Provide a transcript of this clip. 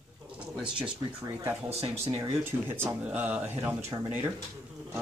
Let's just recreate that whole same scenario. Two hits on the a hit on the Terminator.